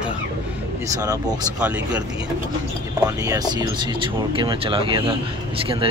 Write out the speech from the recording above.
ये सारा बॉक्स खाली कर दिए, ये पानी ऐसी उसी छोड़ के मैं चला गया था। इसके अंदर।